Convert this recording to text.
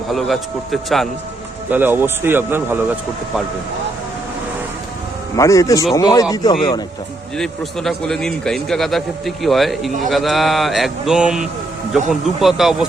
ভালো গাছ করতে চান তাহলে অবশ্যই আপনার ভালো গাছ করতে পারবেন। মানে এতে সময় দিতে হবে অনেকটা। যে প্রশ্নটা করলেন ইনকা গাঁদার ক্ষেত্রে কি হয়, ইনকা গাঁদা একদম যখন দুপাতা অবস্থা।